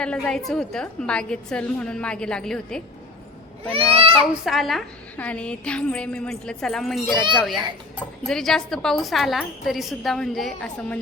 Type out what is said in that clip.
त्याला जायचं होतं बागेत, चल म्हणून मागे लागले होते, पण पाऊस आला आणि त्यामुळे मी म्हटलं चला मंदिरात जाऊया. जरी जास्त पाऊस आला तरीसुद्धा म्हणजे असं.